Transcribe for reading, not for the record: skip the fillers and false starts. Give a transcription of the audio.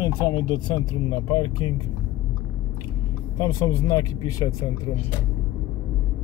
Skręcamy do centrum na parking. Tam są znaki, pisze centrum.